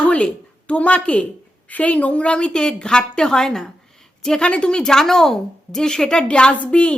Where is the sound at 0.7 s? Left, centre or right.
Left.